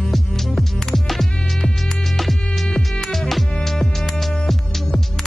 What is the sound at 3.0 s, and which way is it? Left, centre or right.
Music, centre.